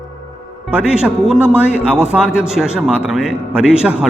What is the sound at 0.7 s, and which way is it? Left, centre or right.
A man's voice, centre.